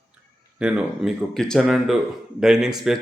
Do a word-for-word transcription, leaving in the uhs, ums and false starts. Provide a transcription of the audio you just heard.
నేను మీకు kitchen and dining space.